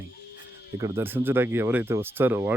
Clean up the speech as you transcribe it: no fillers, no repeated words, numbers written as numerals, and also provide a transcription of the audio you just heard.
ఇక్కడ దర్శించడానికి ఎవరైతే వస్తారో వాళ్ళు.